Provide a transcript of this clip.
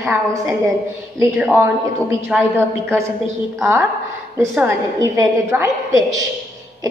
House, and then later on it will be dried up because of the heat of the sun. And even the dried fish, it